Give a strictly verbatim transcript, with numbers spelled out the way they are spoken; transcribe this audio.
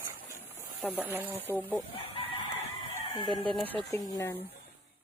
Taba na ng tubo. Ang ganda na siya tignan.